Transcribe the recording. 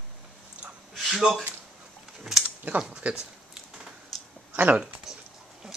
Schluck. Ja komm, auf geht's. Rein damit.